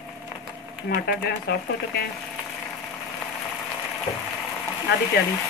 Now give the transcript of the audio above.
टमाटर जो है सॉफ्ट हो चुके हैं। आधी प्याली।